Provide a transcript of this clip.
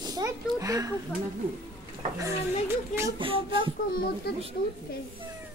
Ve tute, compa. Yo quiero probar como tute.